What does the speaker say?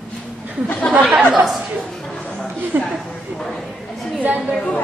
Sorry, I lost you. Xander.